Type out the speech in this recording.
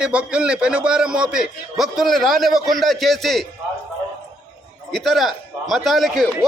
భక్తుల్ని పెనుభారం మోపి భక్తుల్ని రానివ్వకుండా చేసి ఇతర మతాలకి.